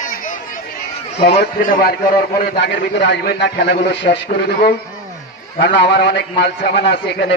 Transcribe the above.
খবর থেকে বার করার পরে দাগের ভিতরে আসবেন না, খেলাগুলো শেষ করে দেবো, কারণ আমার অনেক মাল সামান আছে এখানে।